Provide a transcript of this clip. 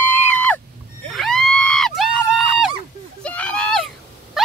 Daddy! Daddy!